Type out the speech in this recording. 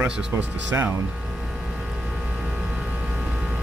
Supposed to sound.